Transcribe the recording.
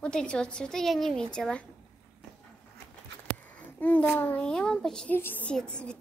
Вот эти вот цветы я не видела. Да, я вам почти все цветы.